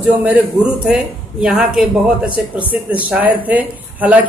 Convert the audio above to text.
जो मेरे गुरु थे, यहाँ के बहुत अच्छे प्रसिद्ध शायर थे। हालांकि।